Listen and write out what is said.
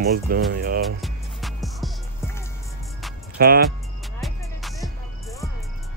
Almost done, y'all. Huh? When I finish this, I'm done.